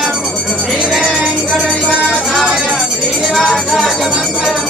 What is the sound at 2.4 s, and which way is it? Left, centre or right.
Music, centre.